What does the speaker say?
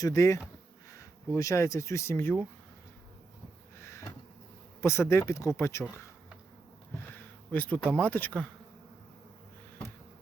Сюди, виходить, цю сім'ю посадив під ковпачок. Ось тут та маточка.